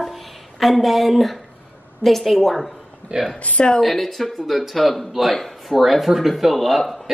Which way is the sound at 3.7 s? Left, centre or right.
Centre.